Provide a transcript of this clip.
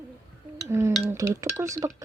되게 조금씩밖에.